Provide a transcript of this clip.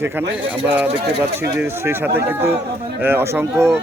সেখানে আমরা দেখতে পাচ্ছি যে সেই সাথে কিন্তু অসংখ্য।